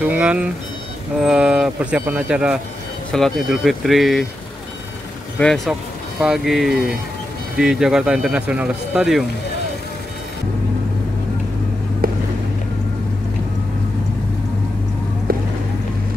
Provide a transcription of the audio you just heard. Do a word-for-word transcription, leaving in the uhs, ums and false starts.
Kelangsungan eh, persiapan acara Salat Idul Fitri besok pagi di Jakarta International Stadium.